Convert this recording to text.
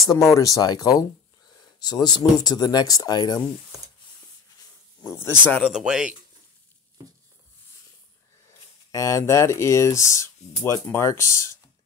The motorcycle. So let's move to the next item. Move this out of the way. And that is what Marx